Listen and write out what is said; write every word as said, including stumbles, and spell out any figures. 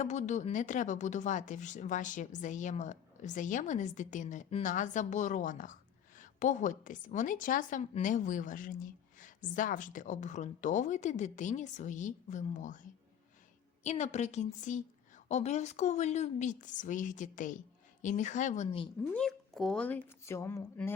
Буду, не треба будувати ваші взаємо, взаємини з дитиною на заборонах. Погодьтесь, вони часом не виважені. Завжди обґрунтовуйте дитині свої вимоги. І наприкінці обов'язково любіть своїх дітей, і нехай вони ніколи в цьому не